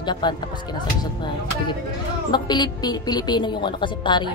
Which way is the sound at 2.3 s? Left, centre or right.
Centre.